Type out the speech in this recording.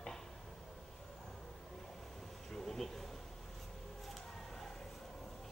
Umut.